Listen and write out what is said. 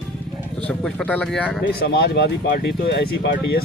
तो सब कुछ पता लग जाएगा। नहीं, समाजवादी पार्टी तो ऐसी पार्टी है।